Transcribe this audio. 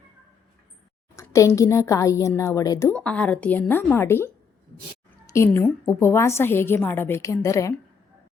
ತೆಂಗಿನಕಾಯಿಯನ್ನು ಒಡೆದು ಆರತಿಯನ್ನು ಮಾಡಿ. ಇನ್ನು ಉಪವಾಸ ಹೇಗೆ ಮಾಡಬೇಕೆಂದರೆ.